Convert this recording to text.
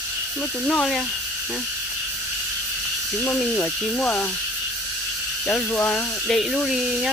Mất tụi nó nè, chỉ mua mình nhỏ chỉ mua cho lúa để lu đi nhá.